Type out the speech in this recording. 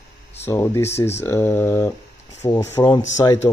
So this is for front side of